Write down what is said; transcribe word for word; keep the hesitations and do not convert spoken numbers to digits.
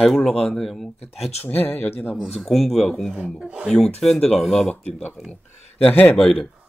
잘 굴러가는데 그냥 뭐 그냥 대충 해. 연인아, 뭐 무슨 공부야 공부, 뭐 미용 트렌드가 얼마 바뀐다고 뭐 그냥 해 막 이래.